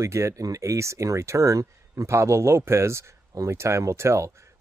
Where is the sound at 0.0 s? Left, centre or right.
Right.